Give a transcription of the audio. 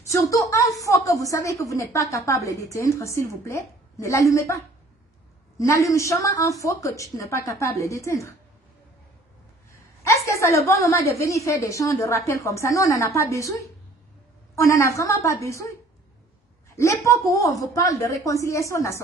Surtout un feu que vous savez que vous n'êtes pas capable d'éteindre, s'il vous plaît, ne l'allumez pas. N'allume jamais un feu que tu n'es pas capable d'éteindre. Est-ce que c'est le bon moment de venir faire des chants de rappel comme ça? Non, on n'en a pas besoin. On n'en a vraiment pas besoin. L'époque où on vous parle de réconciliation nationale,